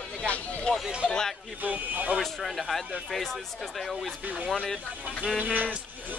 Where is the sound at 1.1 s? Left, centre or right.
Centre.